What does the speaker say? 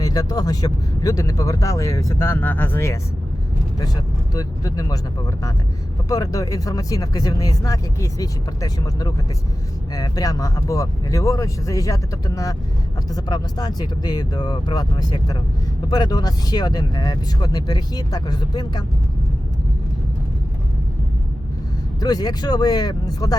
Для того, щоб люди не повертали сюди на АЗС. Тому що тут не можна повертати. Попереду інформаційно-вказівний знак, який свідчить про те, що можна рухатись прямо або ліворуч, заїжджати, тобто на автозаправну станцію, туди до приватного сектору. Попереду у нас ще один пішохідний перехід, також зупинка. Друзі, якщо ви складаєте